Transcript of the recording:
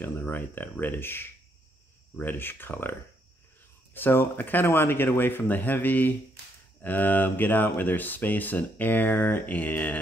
On the right, that reddish color. So I kind of wanted to get away from the heavy, get out where there's space and air, and